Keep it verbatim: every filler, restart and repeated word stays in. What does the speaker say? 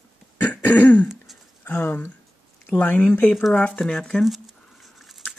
um, lining paper off the napkin.